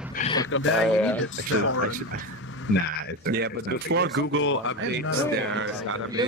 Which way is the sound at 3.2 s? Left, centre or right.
Right.